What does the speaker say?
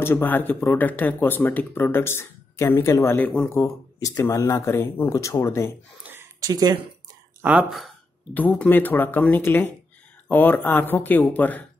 जो बाहर के प्रोडक्ट हैं, cosmetic products, chemical वाले, उनको इस्तेमाल ना करें, उनको छोड़ दें। ठीक है, आप धूप में थोड़ा कम निकलें और आँखों के ऊपर।